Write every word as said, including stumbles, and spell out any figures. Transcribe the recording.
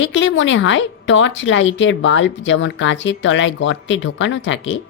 দেখলে মনে হয় টর্চ লাইটের বাল্ব যেমন কাঁচের তলায় গর্তে ঢোকানো থাকে।